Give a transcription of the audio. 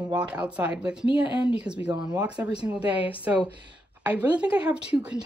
Walk outside with Mia in because we go on walks every single day. So I really think I have two